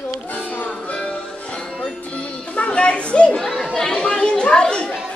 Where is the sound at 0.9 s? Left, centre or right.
Left.